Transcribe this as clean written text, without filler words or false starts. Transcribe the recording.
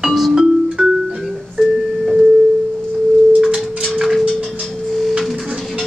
I mean, it's.